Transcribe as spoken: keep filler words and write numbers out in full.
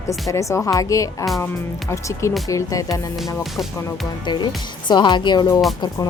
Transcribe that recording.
ಹಾಕಿಸ್ತಾರೆ. So ಹಾಗೆ ಅವ್ರ ಚಿಕ್ಕಿನೂ ಕೇಳ್ತಾ ಇದ್ದ ನನ್ನನ್ನು ವಾಕ್ ಕರ್ಕೊಂಡು ಹೋಗು ಅಂತೇಳಿ. ಸೊ ಹಾಗೆ ಅವಳು ವಾಕ್ ಕರ್ಕೊಂಡು.